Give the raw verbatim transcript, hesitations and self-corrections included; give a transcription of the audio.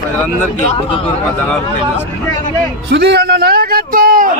ప్రజలందరికీ హృదయపూర్వక ధన్యవాదాలు తెలియజేసుకున్నాను. సుధీర్ అన్న నాయకత్వం.